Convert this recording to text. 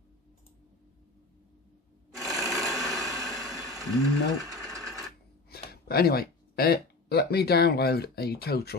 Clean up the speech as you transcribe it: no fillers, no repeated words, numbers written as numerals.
No. But anyway, let me download a tow truck.